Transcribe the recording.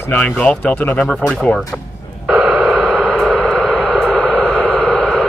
9 Golf, Delta November 44.